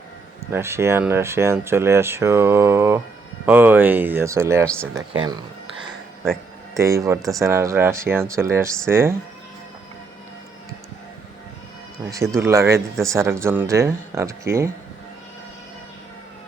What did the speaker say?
Russian Russian চলে আসো। ওই যে চলে আসছে, দেখেন, দেখতেই পারতেছেন। আর রাশিয়ান চলে আসছে, সিঁদুর লাগাই দিতেছে আরেকজন রে আর কি।